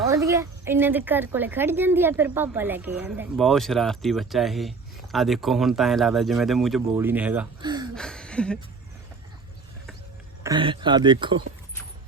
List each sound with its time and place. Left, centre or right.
0.0 s speech: centre
7.9 s speech: centre
10.4 s speech: centre